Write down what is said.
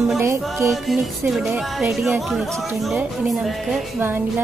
നമ്മുടെ cake mix ഇവിടെ റെഡിയാക്കി വെച്ചിട്ടുണ്ട്. ഇനി നമുക്ക് വാനില